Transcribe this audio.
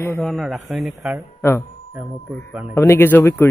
কোনো ধৰণৰ ৰাসায়নিক সাৰ মই প্ৰয়োগ কৰা নাই। আপুনি কি জৈৱিক কৰি?